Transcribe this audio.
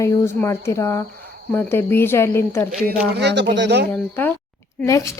Use ಮಾಡ್ತೀರಾ ಮತ್ತು ಬೀಜ ಎಲ್ಲಿಂದ ತರ್ತೀರಾ, ಹಾಗೆ ಹೀಗೆ ಅಂತ. ನೆಕ್ಸ್ಟ್.